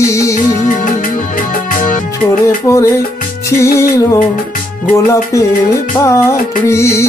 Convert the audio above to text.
ঝরে পড়েছিল গোলাপের পাপড়ি।